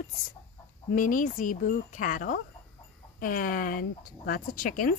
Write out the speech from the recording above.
Mini zebu cattle and lots of chickens.